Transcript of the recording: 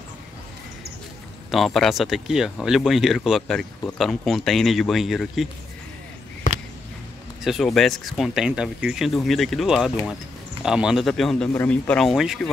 Então a praça tá aqui, ó. Olha o banheiro que colocaram aqui. Colocaram um container de banheiro aqui. Se eu soubesse que esse container tava aqui, eu tinha dormido aqui do lado ontem. A Amanda tá perguntando pra mim pra onde que